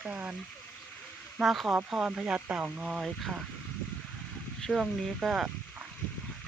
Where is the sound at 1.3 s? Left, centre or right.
Centre.